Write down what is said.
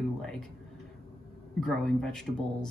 Like growing vegetables.